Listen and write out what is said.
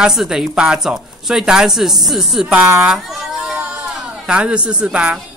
4等于8种，所以答案是448。答案是448。